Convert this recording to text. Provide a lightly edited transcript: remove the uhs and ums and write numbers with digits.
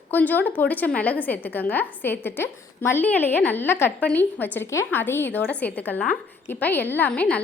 கொஞ்சோண்டு பொடிச்ச மிளகு சேர்த்துக்கோங்க. சேர்த்துட்டு மல்லி இலையை நல்லா கட் பண்ணி வச்சுருக்கேன், அதையும் இதோட சேர்த்துக்கலாம். இப்போ எல்லாமே நல்லா